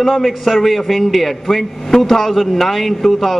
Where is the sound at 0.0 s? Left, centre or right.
Centre.